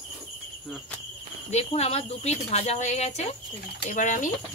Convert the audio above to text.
দেখুন আমার দু পিঠ ভাজা হয়ে গেছে। এবারে আমি